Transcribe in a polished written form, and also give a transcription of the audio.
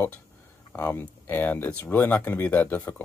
And it's really not going to be that difficult.